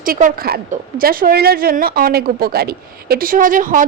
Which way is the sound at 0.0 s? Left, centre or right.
Right.